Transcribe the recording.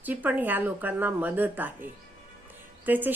पण ह्या लोकांना मदत आहे. त्याचे.